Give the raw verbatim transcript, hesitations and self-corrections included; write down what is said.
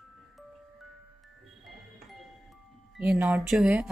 ये नॉट जो है।